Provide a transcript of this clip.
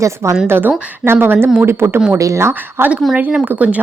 வந்ததும் நம்ம வந்து மூடி போட்டு மூடிடலாம். அதுக்கு முன்னாடி நமக்கு கொஞ்சம்